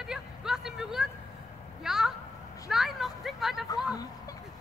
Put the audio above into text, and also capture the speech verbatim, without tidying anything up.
Dir, du hast ihn berührt. Ja, schneiden noch einen Tick weiter vor.